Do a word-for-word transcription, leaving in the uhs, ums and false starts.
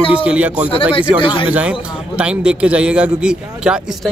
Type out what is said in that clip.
Roadies के लिए, कोलकाता किसी ऑडिशन में जाएं, टाइम देख के जाइएगा, क्योंकि क्या इस टाइम।